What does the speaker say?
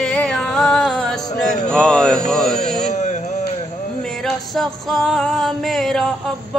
आस नहीं। मेरा सखा मेरा अब्बा।